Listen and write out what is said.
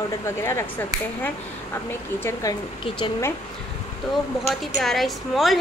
Powder वगैरह रख सकते हैं अपने किचन में। तो बहुत ही प्यारा स्मॉल।